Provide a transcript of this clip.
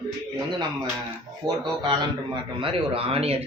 இது வந்து நம்ம ஃபோட்டோ காலண்டர் மாட்டுற மாதிரி ஒரு ஆணி.